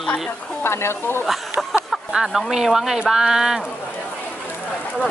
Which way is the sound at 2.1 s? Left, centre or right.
Centre.